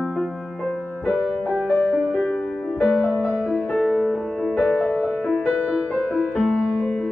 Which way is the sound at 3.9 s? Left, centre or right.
Centre.